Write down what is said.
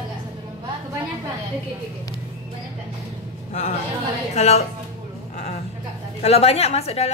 Satu lembar. Kebanyakan. Okey. Kebanyakan. Ha. Kalau banyak masuk dalam.